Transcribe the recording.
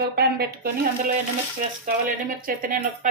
Pan పెట్టుకొని అందులో ఎండుమిర్చి వేసుకోవాలి. ఎండుమిర్చి అయితే నేను ఒక